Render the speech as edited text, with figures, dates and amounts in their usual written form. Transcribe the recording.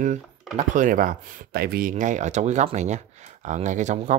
nắp hơi này vào. Tại vì ngay ở trong cái góc này nhá, ở ngay cái trong góc.